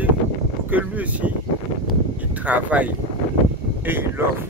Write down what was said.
Pour que lui aussi, il travaille et il offre.